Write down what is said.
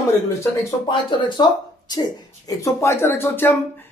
Regulation 105 और 106, 105 और 106 हम।